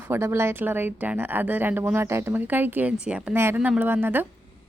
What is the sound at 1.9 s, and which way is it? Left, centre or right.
Speech, right.